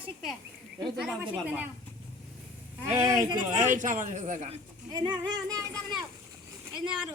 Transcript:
শিখবে। এই তো মানতে পারবা। এই তো, এই সাবান জায়গা। এই নাও, নাও, নাও, এই নাও, এই নাও।